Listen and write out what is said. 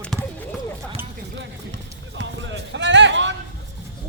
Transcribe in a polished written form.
ทำอะไรเลย